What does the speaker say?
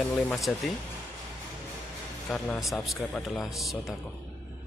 Channel Mas Jati, karena subscribe adalah sodakoh.